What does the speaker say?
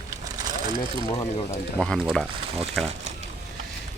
ನಮ್ಮ ಹೆಸರು ಮೋಹನ್ ಗೌಡ ಅಂತ. ಮೋಹನ್ ಗೌಡ, ಓಕೆನಾ.